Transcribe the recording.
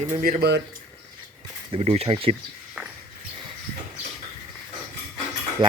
ไม่มีระเบิด เดี๋ยวไปดูช่างชิด